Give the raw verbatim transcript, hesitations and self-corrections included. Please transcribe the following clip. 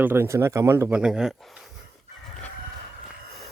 இருந்துச்சுன்னா கமெண்ட் பண்ணுங்கள்.